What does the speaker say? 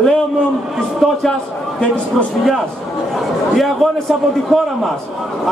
Πολέμων της φτώχειας και της προσφυγιάς. Οι αγώνες από τη χώρα μας.